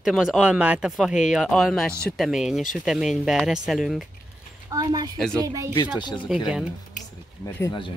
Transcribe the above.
Az almát a fahéjjal, almás süteménybe reszelünk. Almás Ez a, biztos ez a Igen. Mert nagyon.